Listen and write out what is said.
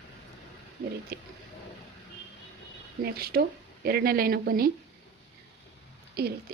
ಈ ರೀತಿ. ನೆಕ್ಸ್ಟು ಎರಡನೇ ಲೈನಿಗೆ ಬನ್ನಿ. ಈ ರೀತಿ.